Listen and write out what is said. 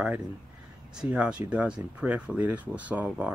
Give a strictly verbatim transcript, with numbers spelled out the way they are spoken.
And see how she does, and prayerfully this will solve our